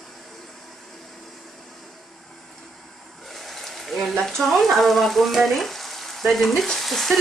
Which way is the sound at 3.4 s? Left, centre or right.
Centre.